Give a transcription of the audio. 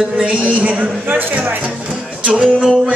Name. North Carolina. Don't know.